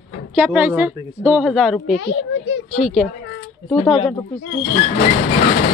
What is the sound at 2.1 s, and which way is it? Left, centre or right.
Speech, left.